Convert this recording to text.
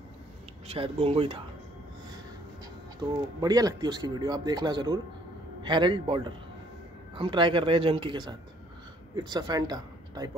शायद गोंगो ही था। तो बढ़िया लगती है उसकी वीडियो, आप देखना ज़रूर। हेरल्ड बॉल्डर। हम ट्राई कर रहे हैं जंकी के साथ। It's a Fanta type.